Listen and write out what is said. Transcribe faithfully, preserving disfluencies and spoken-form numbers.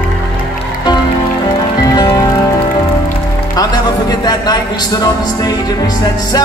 I'll never forget that night we stood on the stage and we said,